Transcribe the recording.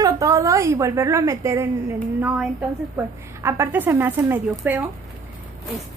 Todo y volverlo a meter en no, entonces pues aparte se me hace medio feo.